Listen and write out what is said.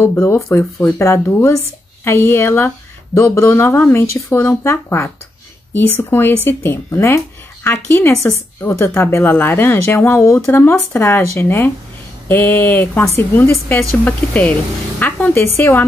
Dobrou, foi para duas, aí ela dobrou novamente e foram para quatro. Isso com esse tempo, né? Aqui nessa outra tabela laranja é uma outra amostragem, né? É, com a segunda espécie de bactéria. Aconteceu a